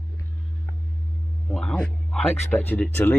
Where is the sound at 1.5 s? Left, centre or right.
Centre.